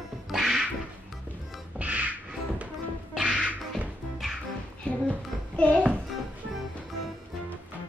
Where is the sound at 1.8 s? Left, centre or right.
Right.